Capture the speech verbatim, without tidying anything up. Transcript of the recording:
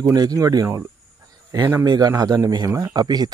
ගුණයකින් වැඩි වෙනවලු. එහෙනම් මේ ගාන හදන්නේ මෙහෙම. අපි.